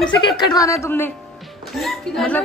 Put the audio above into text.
से केक कटवाना है तुमने? मतलब।